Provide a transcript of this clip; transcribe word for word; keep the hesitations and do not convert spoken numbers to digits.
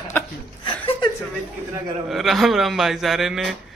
सुमित कितना गर्म। राम राम भाई सारे ने।